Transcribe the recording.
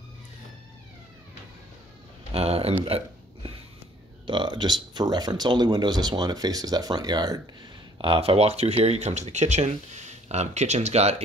Just for reference, only windows this one, it faces that front yard. If I walk through here, you come to the kitchen. Kitchen's got